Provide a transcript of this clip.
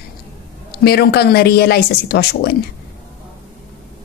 Meron kang na-realize sa sitwasyon.